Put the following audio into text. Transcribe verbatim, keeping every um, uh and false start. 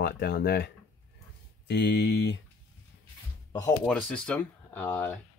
Right down there. The, the hot water system, uh,